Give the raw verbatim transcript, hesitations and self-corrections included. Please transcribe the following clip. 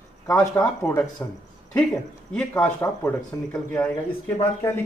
Cost of production, ठीक है, ये cost of production निकल के आएगा। इसके बाद क्या लिख